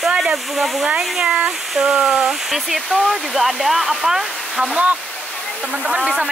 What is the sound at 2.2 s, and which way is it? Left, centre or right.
Hair dryer, centre.